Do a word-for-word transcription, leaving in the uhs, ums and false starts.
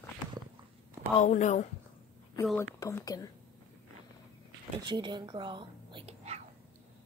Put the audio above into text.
Oh no. You licked Pumpkin. And she didn't growl. Like, how?